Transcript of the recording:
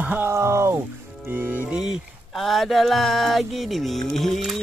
Wow, ini ada lagi nih.